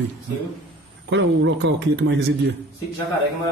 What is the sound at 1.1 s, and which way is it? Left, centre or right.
Speech, right.